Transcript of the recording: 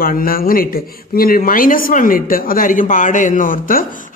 1 അങ്ങനെ ഇട്ട് ഇങ്ങനെ ഒരു -1 ഇട്ട് അതായിരിക്കും പാട് എന്നോർത്ത്.